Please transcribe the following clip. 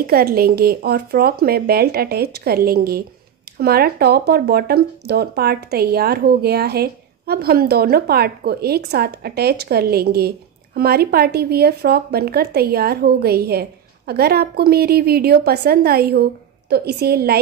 कर लेंगे और फ्रॉक में बेल्ट अटैच कर लेंगे। हमारा टॉप और बॉटम पार्ट तैयार हो गया है। अब हम दोनों पार्ट को एक साथ अटैच कर लेंगे। हमारी party wear frock बनकर तैयार हो गई है। अगर आपको मेरी वीडियो पसंद आई हो तो इसे लाइक।